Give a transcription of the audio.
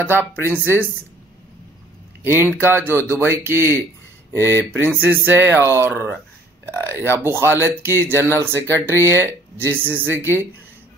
था प्रिंसेस हिंद का, जो दुबई की प्रिंसेस है और अबू खालिद की जनरल सेक्रेटरी है जीसीसी की।